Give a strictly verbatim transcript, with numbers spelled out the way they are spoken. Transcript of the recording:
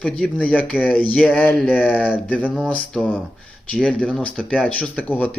Подібне, як E L дев'яносто чи E L дев'яносто п'ять, щось такого типу.